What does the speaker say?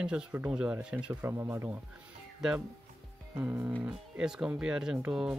सेन्सर्सफोर दंजोबो आरो सेन्सरफ्रा मा मा दङ। दा एज कम्पेयार जोंथ'।